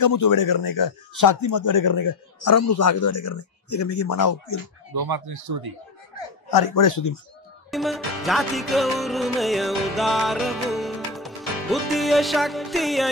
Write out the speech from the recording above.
එකමුතුව වැඩ කරන එක, ශක්තිමත් වැඩ කරන එක, අරමුණු සහගත වැඩ කරන එක. ඒක මේකේ මනාව ඔප්පු වෙනවා. බොහොමත්ම ස්තුතියි. හරි, ගොඩක් ස්තුතියි. ජාතික උරුමය උදාර වූ බුද්ධිය ශක්තිය.